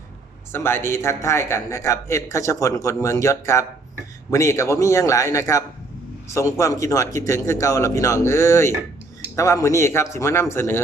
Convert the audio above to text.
สำบายดีทักทายกันนะครับ เอ็ดคชพลคนเมืองยศครับ มื้อนี้ก็บ่มีหยังหลายนะครับ ส่งความคิดฮอดคิดถึงคือเก่าล่ะพี่น้องเอ้ยแต่ว่ามื้อนี้ครับสิมานำเสนอ